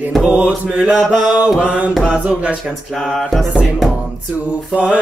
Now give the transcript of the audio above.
Den Rothmüller Bauern war sogleich ganz klar, dass dem Orm zu voll.